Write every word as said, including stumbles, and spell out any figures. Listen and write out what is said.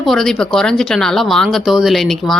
போகிறது இப்போ குறைஞ்சிட்டனால வாங்க தோதில்லை. இன்றைக்கி.